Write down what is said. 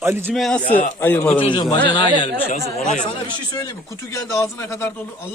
Alicime nasıl ayırmadınız Bu çocuğun ya? bacanağı gelmiş yazık ona Bak sana bir şey söyleyeyim mi? Kutu geldi ağzına kadar dolu. Allah.